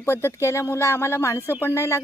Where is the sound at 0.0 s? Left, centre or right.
Left.